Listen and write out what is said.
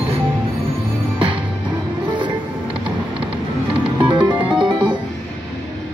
(no speech)